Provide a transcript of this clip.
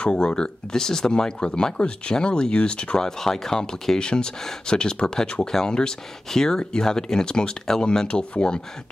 Rotor. This is the micro. The micro is generally used to drive high complications, such as perpetual calendars. Here you have it in its most elemental form.